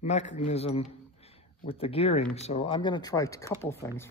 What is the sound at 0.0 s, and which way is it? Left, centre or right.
Speech, centre.